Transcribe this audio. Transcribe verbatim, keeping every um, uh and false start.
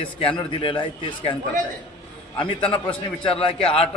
Scanner दिलेलं आहे, ते स्कॅन करताय. आम्ही त्यांना प्रश्न विचारला की आठ.